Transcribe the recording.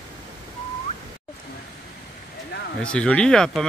Mais c'est joli, il y a pas mal.